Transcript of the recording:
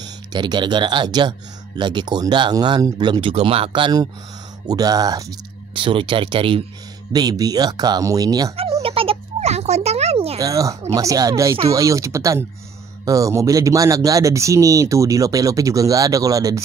Cari gara-gara aja. Lagi kondangan, belum juga makan, udah suruh cari-cari baby. Ah, kamu ini ah. Kan udah pada pulang kondangannya. Udah pada Masih ada itu, selesai. Ayo cepetan. Mobilnya di mana? Nggak ada di sini. Tuh di lope-lope juga nggak ada. Kalau ada di